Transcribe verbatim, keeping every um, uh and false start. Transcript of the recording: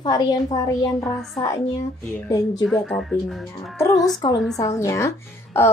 Varian-varian rasanya Iya. dan juga toppingnya. Terus kalau misalnya.